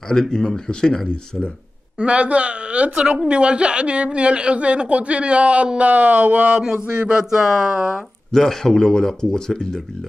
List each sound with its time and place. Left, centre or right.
0.1 s speech: centre
2.0 s speech: right
6.9 s speech: right
7.2 s speech: centre
8.3 s speech: centre
8.7 s speech: left